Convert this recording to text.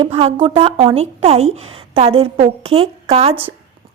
ভাগ্যটা অনেকটাই তাদের পক্ষে কাজ।